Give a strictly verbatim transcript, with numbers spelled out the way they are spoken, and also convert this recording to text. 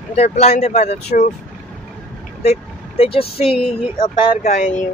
They're blinded by the truth. They, they just see a bad guy in you.